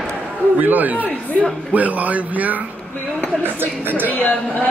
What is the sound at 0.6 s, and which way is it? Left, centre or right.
A man's voice, right.